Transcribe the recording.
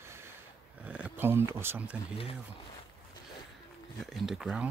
A pond or something here, yeah, in the ground.